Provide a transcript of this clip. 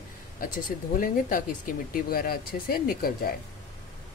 अच्छे से धो लेंगे ताकि इसकी मिट्टी वगैरह अच्छे से निकल जाए।